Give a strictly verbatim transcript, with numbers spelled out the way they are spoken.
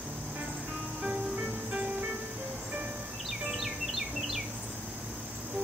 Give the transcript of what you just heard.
(no speech)